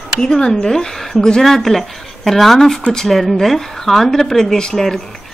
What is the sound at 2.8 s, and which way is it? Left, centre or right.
Speech, centre.